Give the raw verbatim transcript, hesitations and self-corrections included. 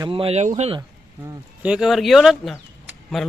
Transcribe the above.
જમવા જવું છે ને, તો એક વાર ગયો નથી ને મારા.